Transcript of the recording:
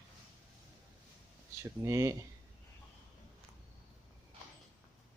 ชุดนี้